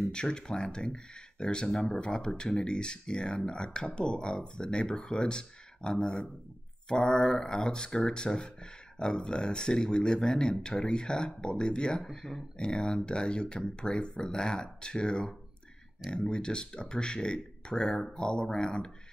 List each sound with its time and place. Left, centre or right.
0.1 s speech: left
12.0 s speech: centre
12.5 s speech: left